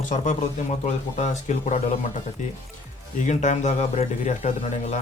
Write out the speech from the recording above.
₹3,000 ಬರ್ತೈತಿ ಮತ್ತು ಒಳಗೆ ಕೂಡ ಸ್ಕಿಲ್ ಕೂಡ ಡೆವಲಪ್ಮೆಂಟ್ ಆಕತಿ. ಈಗಿನ ಟೈಮ್ದಾಗ ಬರೀ ಡಿಗ್ರಿ ಅಷ್ಟೇ ಇದ್ರೆ ನಡೆಯಂಗಿಲ್ಲ.